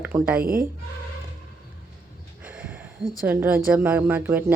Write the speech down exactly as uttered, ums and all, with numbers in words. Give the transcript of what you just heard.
పట్టుకుంటాయి. చూడండి, రోజు మాకు పెట్టిన.